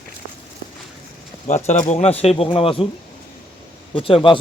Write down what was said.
বাচ্চারা বকনা, সেই বকনা বাছুর, বুঝছেন? বাছুর।